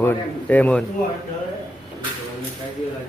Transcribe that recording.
Hơn, êm hơn.